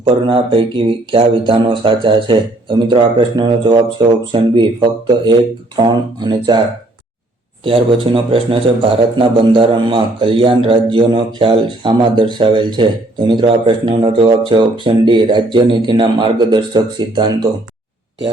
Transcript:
ઉપરના પૈકી કયા વિધાનો સાચા છે? તો મિત્રો, આ પ્રશ્નનો જવાબ છે ઓપ્શન બી, ફક્ત 1, 3 અને 4. ત્યાર પછીનો પ્રશ્ન છે, ભારતના બંધારણમાં કલ્યાણ રાજ્યનો ખ્યાલ શામાં દર્શાવેલ છે? તો મિત્રો, આ પ્રશ્નનો જવાબ છે ઓપ્શન ડી, રાજ્યનીતિના માર્ગદર્શક સિદ્ધાંતો. ત્યાર